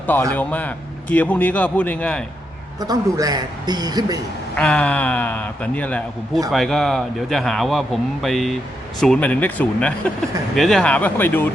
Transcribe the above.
ต่อเร็วมาก เกียร์พวกนี้ก็พูดง่าย ก็ต้องดูแลดีขึ้นไปอีก ๆแต่เนี่ยแหละผมพูดไปก็เดี๋ยวจะหาว่าผมไปศูนย์หมายถึงเลขศูนย์นะ เดี๋ยวจะหาว่าไปดู